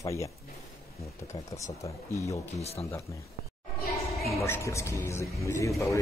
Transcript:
Фойе. Вот такая красота. И елки нестандартные. Башкирский язык. Музей управления.